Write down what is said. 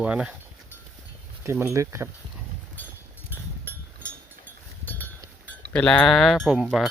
นะ ตี้มันลึกครับ เวลาผมบ่